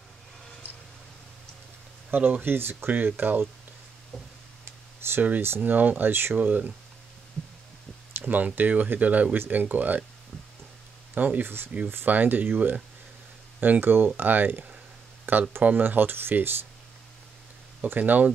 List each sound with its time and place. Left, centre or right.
2.0 s a sound: right
2.4 s speech: right
4.6 s a sound: right
5.6 s speech: right
6.4 s speech: right
7.4 s heart sounds: centre
8.2 s a sound: right
8.5 s speech: right
11.1 s speech: right
11.4 s speech: right
17.8 s speech: right